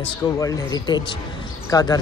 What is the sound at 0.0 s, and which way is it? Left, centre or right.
Speech, centre.